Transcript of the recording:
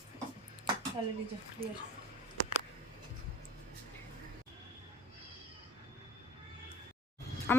তাহলে নিয়ে যা, দিয়ে আসো।